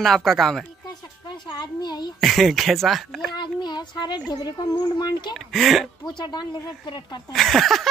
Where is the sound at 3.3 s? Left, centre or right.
Left.